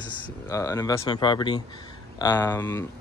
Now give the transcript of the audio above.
This is an investment property.